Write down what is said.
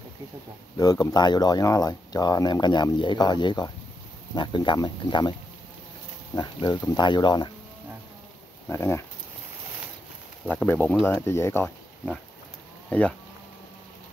Đưa cầm tay vô đo với nó lại cho anh em cả nhà mình dễ coi, dễ coi. Nè, cưng cầm đi, cưng cầm đi. Nè, đưa cầm tay vô đo nè. Nè cả nhà. Là cái bề bụng nó lên cho dễ coi. Nè, thấy chưa?